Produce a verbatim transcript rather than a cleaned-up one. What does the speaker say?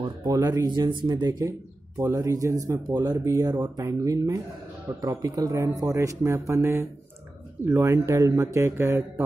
और polar regions में देखें, पोलर रीजन्स में पोलर बियर और पेंगुइन में, और tropical rain forest में अपन ने lion tailed macaque है।